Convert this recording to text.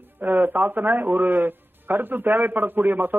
சாசன ஒரு கருத்து தேவைப்படக்கூடிய மசோதா.